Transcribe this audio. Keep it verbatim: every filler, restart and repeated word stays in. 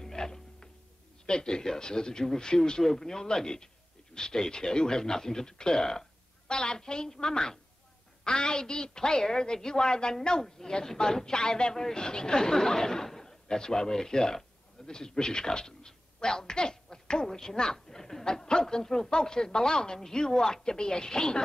Madam, the inspector here says that you refuse to open your luggage. That you state here you have nothing to declare. Well, I've changed my mind. I declare that you are the nosiest bunch I've ever seen. That's why we're here. This is British Customs. Well, this was foolish enough. But poking through folks' belongings, you ought to be ashamed.